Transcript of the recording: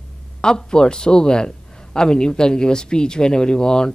upward so well. I mean, you can give a speech whenever you want.